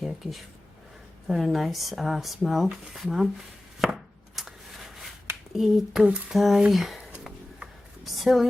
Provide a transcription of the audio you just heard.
Jakiś very nice smell ma. I tutaj psyllium.